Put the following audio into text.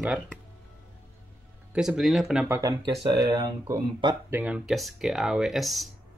Oke, seperti inilah penampakan case yang keempat dengan case KAWS.